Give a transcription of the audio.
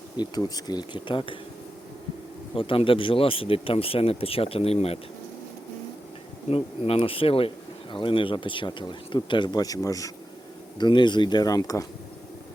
І тут скільки, так? От там, де бджола сидить, там все не печатаний мед. Ну, наносили, але не запечатали. Тут теж бачимо, аж донизу йде рамка.